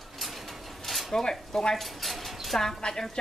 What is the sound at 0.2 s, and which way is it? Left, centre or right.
Vehicle, centre.